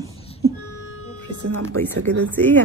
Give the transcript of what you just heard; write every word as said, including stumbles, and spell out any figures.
फ्रेसन up भइसकेर चाहिँ।